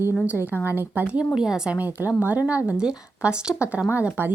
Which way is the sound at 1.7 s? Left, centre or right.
Right.